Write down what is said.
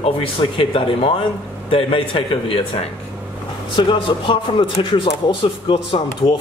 Obviously keep that in mind, they may take over your tank. So guys, apart from the tetras, I've also got some dwarf